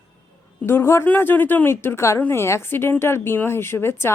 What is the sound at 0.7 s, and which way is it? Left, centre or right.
Speech, left.